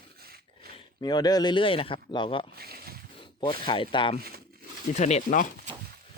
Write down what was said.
มีออเดอร์เรื่อยๆนะครับ เราก็ โพสต์ขายตาม อินเทอร์เน็ตเนาะ